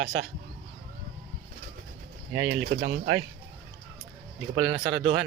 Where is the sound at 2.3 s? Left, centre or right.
Right.